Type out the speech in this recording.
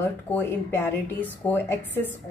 को, इम्प्योरिटीज़ को, एक्सेस।